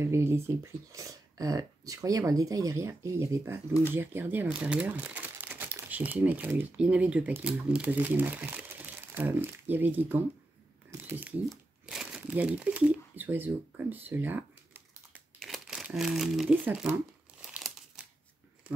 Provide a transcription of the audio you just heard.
Laissé le prix. Je croyais avoir le détail derrière et il n'y avait pas. Donc j'ai regardé à l'intérieur. J'ai fait ma curieuse. Il y en avait deux paquets, hein, je vous montre le deuxième après. Il y avait des gants, comme ceci. Il y a des petits oiseaux comme cela. Des sapins.